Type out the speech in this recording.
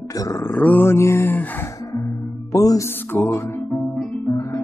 Перроне поезд скорый.